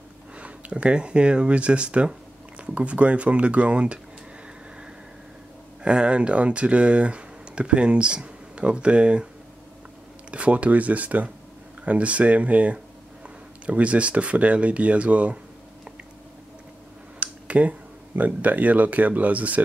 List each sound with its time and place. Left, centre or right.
0.4 s speech: right
5.9 s speech: centre
10.3 s speech: right
17.2 s speech: right